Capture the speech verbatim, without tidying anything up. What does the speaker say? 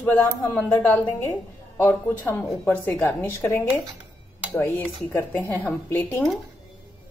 बादाम हम अंदर डाल देंगे और कुछ हम ऊपर से गार्निश करेंगे। तो आइए इसकी करते हैं हम प्लेटिंग।